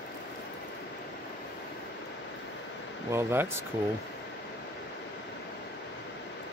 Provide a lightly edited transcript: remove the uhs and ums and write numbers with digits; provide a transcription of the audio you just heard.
Well, that's cool.